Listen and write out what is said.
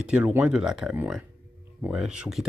Te lwen de lakay mwen. Wè, si w kite.